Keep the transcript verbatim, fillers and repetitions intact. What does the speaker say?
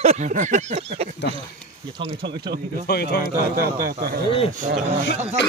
Ya thong thong thong. Thong thong ta ta ta ta.